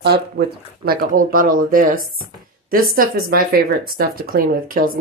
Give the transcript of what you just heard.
Up with like an old bottle of this. This stuff is my favorite stuff to clean with Kilz.